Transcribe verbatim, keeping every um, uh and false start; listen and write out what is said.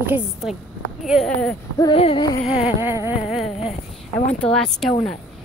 Because it's like, I want the last donut.